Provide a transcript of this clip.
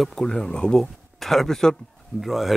কৰিছে, হ'ব। তাৰপিছত।